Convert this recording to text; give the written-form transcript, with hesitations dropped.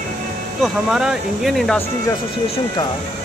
तो हमारा Indian industries association का।